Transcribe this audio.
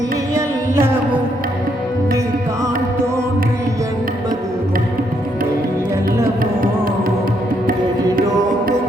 அல்லவோ, நீ தான் தோன்றி என்பதுவும் நீ அல்லவோ, எழிலோங்கும்.